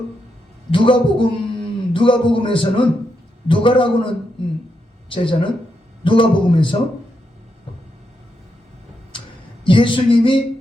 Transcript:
누가복음에서는 누가라고는 제자는 누가복음에서 예수님이